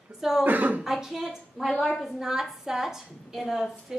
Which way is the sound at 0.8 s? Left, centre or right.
Centre.